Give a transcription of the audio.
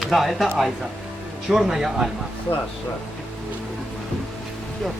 Да, это Айза. Черная альма. Саша.